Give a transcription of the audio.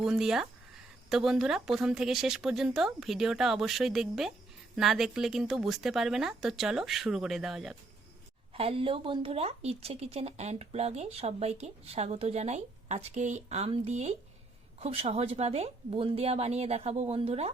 বুন্দিয়া। তো বন্ধুরা, প্রথম থেকে শেষ পর্যন্ত ভিডিওটা অবশ্যই দেখবে, না দেখলে কিন্তু বুঝতে পারবে না। তো চলো শুরু করে দেওয়া যাক। হ্যালো বন্ধুরা, ইচ্ছে কিচেন অ্যান্ড ব্লগে সবাইকে স্বাগত জানাই। আজকে এই আম দিয়েই খুব সহজভাবে বুন্দিয়া বানিয়ে দেখাবো বন্ধুরা।